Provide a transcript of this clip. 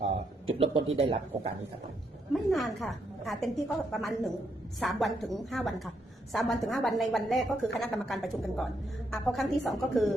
จุดเริ่มต้นที่ได้รับโครงการนี้ครับ ไม่นานค่ะเต็มที่ก็ประมาณ3 วันถึง 5 วันค่ะ3 วันถึง 5 วันในวันแรกก็คือคณะกรรมการประชุมกันก่อนพอครั้งที่สองก็คือ